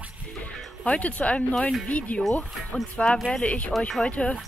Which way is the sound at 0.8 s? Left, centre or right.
Left.